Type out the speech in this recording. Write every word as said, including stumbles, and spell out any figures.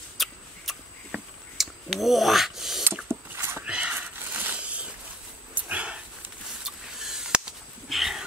Wow.